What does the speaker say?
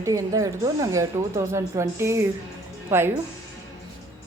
ಇಂದ ಹಿಡಿದು ನನಗೆ 2025.